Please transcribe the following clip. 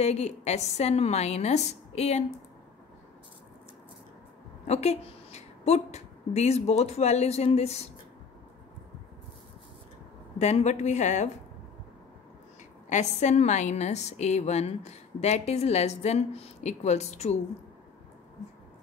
जाएगी Sn minus an. Okay, put these both values in this, then what we have, Sn minus a1, that is less than equals to.